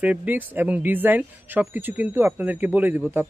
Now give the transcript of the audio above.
Fabrics এবং design সব কিছু কিন্তু আপনাদেরকে বলে দিব। তো।